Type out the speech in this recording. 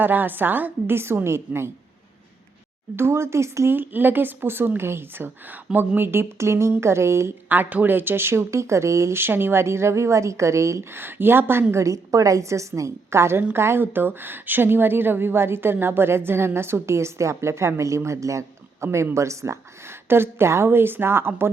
असा दिसून येत नाही. धूळ दिसली लगेच पुसून घ्यायचं. मग मी डीप क्लिनिंग करेल, आठवड्याच्या शेवटी करेल, शनिवारी रविवारी करेल, या भानगडीत पडायचंच नाही. कारण काय होतं, शनिवारी रविवारी तर ना बऱ्याच जणांना सुट्टी असते आपल्या फॅमिलीमधल्या मेंबर्सला, तर त्यावेळेस ना आपण.